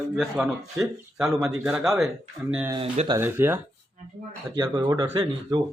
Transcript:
વેચવાનો જ છે. ચાલુમાં જે ગ્રાહક આવે એમને દેતા જાય છે. આ અત્યારે કોઈ ઓર્ડર છે નહીં, જો.